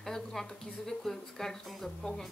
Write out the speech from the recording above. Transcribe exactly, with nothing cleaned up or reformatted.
Dlatego mam taki zwykły zegarek, który mogę pogiąć.